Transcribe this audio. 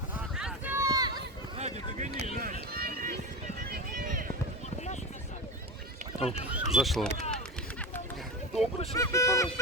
О, зашло. Добре, що.